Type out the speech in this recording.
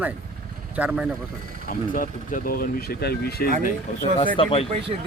नाही 4 महिन्यापासून. आमचा तुमच्या दोघांविषयी काही विषय आणि नाही, फक्त रस्ता पाहिजे. सोसायटीने पैसे.